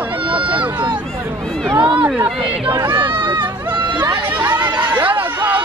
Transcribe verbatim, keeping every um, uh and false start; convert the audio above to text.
יאללה, go!